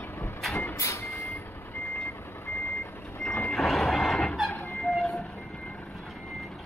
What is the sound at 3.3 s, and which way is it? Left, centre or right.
Reversing beeps, left.